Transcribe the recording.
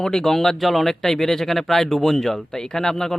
মোটামুটি গঙ্গার জল অনেকটাই বেড়েছে, এখানে প্রায় ডুবন জল। তা এখানে আপনার কোনো